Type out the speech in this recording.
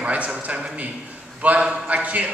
Rights every time we meet. But I can't.